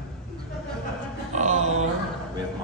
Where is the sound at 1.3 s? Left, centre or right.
Right.